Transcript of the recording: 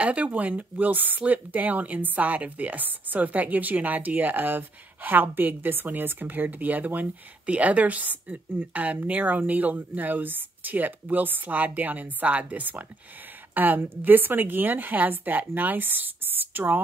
other one will slip down inside of this. So if that gives you an idea of how big this one is compared to the other one, the other narrow needle nose tip will slide down inside this one. This one again has that nice strong